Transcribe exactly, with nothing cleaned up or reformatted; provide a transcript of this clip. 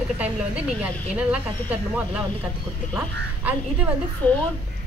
இருக்க டைமில் வந்து நீங்கள் அதுக்கு என்னென்னலாம் கற்று தரணுமோ அதெல்லாம் வந்து கற்றுக் கொடுத்துக்கலாம். அண்ட் இது வந்து ஃபோர்.